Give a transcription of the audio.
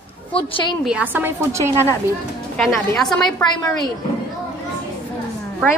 Food chain, bi. Asa may food chain ana, bi? Kana, bi. Asa may primary?